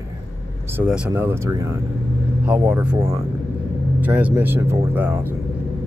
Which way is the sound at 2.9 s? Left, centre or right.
Centre.